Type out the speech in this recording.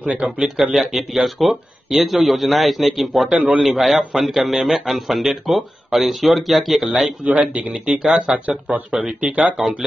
इसने कंप्लीट कर लिया 8 इयर्स को। ये जो योजना है इसने एक इंपॉर्टेंट रोल निभाया फंड करने में अनफंडेड को और इंश्योर किया कि एक लाइफ जो है डिग्निटी का साथ साथ प्रॉस्पेरिटी का काउंटलेस।